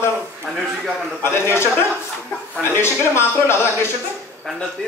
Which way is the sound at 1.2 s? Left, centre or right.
Left.